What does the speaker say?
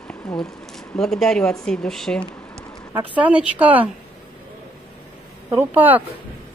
Вот. Благодарю от всей души. Оксаночка, Рупак.